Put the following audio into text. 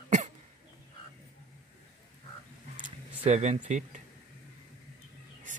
7 feet.